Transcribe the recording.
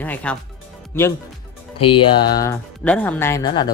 Hay không. Nhưng thì đến hôm nay nữa là được.